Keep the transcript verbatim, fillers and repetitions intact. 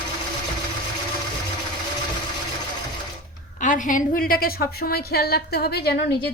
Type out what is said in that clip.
আর hand হুইলটাকে সবসময় খেয়াল রাখতে হবে যেন নিজের।